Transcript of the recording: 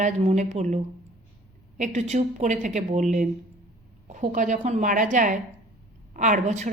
আজ মনে পড়ল। একটু চুপ করে থেকে বললেন, খোকা যখন মারা যায় 8 বছর।